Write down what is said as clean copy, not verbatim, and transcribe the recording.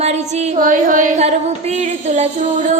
మరిచి హోయ్ హోయ్. కరువు పీడితుల చూడు.